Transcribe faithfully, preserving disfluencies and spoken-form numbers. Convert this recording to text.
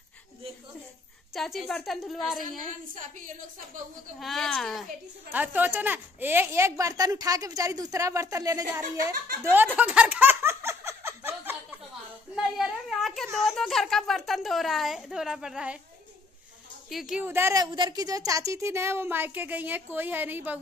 देखो चाची बर्तन धुलवा रही हैं। ये लोग सब बहुओं को हाँ और सोचो ना, एक एक बर्तन उठा के बेचारी दूसरा बर्तन लेने जा रही है। दो दो घर का दो घर का नहीं, अरे मैं आके दो दो घर का बर्तन धो रहा है, धोना पड़ रहा है, क्योंकि उधर उधर की जो चाची थी ना वो मायके गई है, कोई है नहीं बहू।